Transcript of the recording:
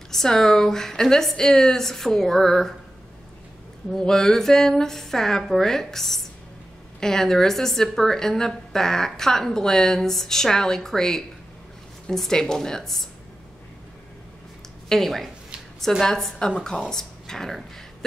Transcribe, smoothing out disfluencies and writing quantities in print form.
So, and this is for woven fabrics, and there is a zipper in the back, cotton blends, challis crepe, and stable knits. Anyway, so that's a McCall's pattern.